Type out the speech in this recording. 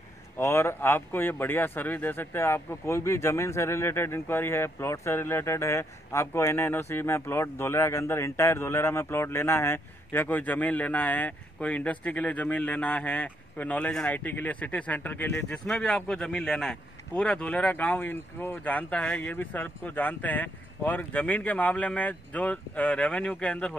और आपको ये बढ़िया सर्विस दे सकते हैं। आपको कोई भी ज़मीन से रिलेटेड इंक्वायरी है, प्लॉट से रिलेटेड है, आपको NOC में प्लॉट धोलेरा के अंदर इंटायर धोलेरा में प्लॉट लेना है या कोई ज़मीन लेना है, कोई इंडस्ट्री के लिए ज़मीन लेना है, कोई knowledge and IT के लिए, सिटी सेंटर के लिए, जिसमें भी आपको ज़मीन लेना है, पूरा धोलेरा गांव इनको जानता है, ये भी सर को जानते हैं। और ज़मीन के मामले में जो रेवेन्यू के अंदर।